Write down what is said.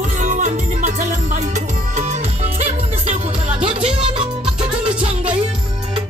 Ĩũlũ wa nthĩ nĩ matele maitũ. Twĩvundĩsye kũtala. Tũtiona kĩtumi kya Ngai.